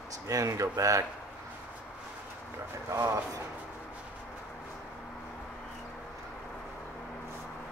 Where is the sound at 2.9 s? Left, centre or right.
Right.